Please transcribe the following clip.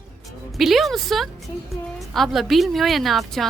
Biliyor musun? Abla bilmiyor ya ne yapacağını.